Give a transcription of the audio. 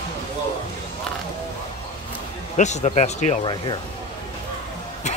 This is the best deal right here.